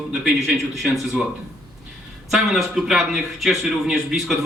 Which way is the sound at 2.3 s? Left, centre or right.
Centre.